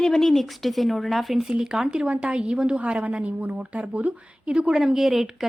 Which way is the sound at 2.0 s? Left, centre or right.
Right.